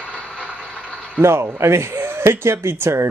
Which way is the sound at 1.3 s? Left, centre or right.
Right.